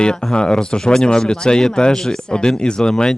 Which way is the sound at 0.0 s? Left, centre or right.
Centre.